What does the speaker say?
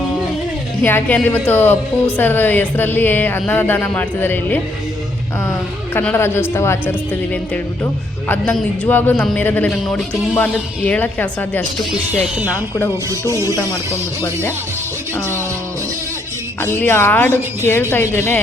ಯಾಕೆ ಅಂದರೆ ಇವತ್ತು ಅಪ್ಪು ಸರ್ ಹೆಸರಲ್ಲಿ ಅನ್ನದಾನ ಮಾಡ್ತಿದ್ದಾರೆ ಇಲ್ಲಿ. ಕನ್ನಡ ರಾಜ್ಯೋತ್ಸವ ಆಚರಿಸ್ತಿದ್ದೀವಿ ಅಂತ ಹೇಳ್ಬಿಟ್ಟು. ಅದು ನಂಗೆ ನಿಜವಾಗ್ಲೂ ನಮ್ಮ ಏರಿಯಾದಲ್ಲಿ ನಂಗೆ ನೋಡಿ ತುಂಬ ಅಂದರೆ ಹೇಳೋಕ್ಕೆ ಅಸಾಧ್ಯ, ಅಷ್ಟು ಖುಷಿ ಆಯಿತು. ನಾನು ಕೂಡ ಹೋಗ್ಬಿಟ್ಟು ಊಟ ಮಾಡ್ಕೊಂಡ್ಬಿಟ್ಟು ಬಂದೆ. ಅಲ್ಲಿ ಹಾಡು ಕೇಳ್ತಾ ಇದ್ರೇ.